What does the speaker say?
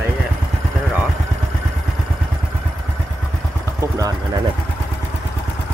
Để cho nó rõ. Cốt nền rồi nè.